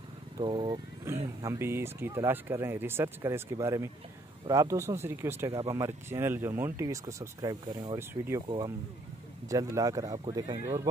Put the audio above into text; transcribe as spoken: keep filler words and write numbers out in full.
तो हम भी इसकी तलाश कर रहे हैं, रिसर्च करें इसके बारे में। और आप दोस्तों से रिक्वेस्ट है कि आप हमारे चैनल जो moon T V इसको सब्सक्राइब करें और इस वीडियो को हम जल्द ला कर आपको दिखाएंगे। और।